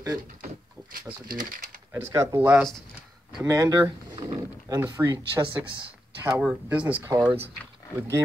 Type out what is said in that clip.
Cool Professor dude. I just got the last Commander and the free Chessex Tower business cards with Game.